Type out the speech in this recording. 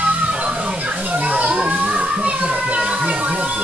A nevem Emmanuel Bourgeois, megkeresem a világ legjobb.